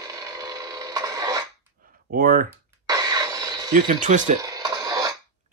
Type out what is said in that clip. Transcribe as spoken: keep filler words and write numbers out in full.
Or you can twist it.